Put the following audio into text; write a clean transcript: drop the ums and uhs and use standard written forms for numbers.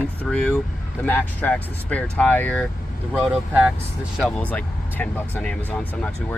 Through the Maxtrax, the spare tire, the Rotopax, the shovel's like 10 bucks on Amazon, so I'm not too worried.